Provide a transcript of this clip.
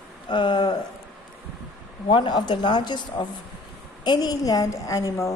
One of the largest of any land animal.